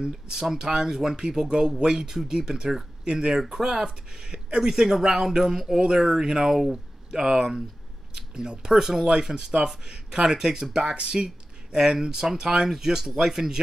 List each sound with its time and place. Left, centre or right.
0.0 s speech: centre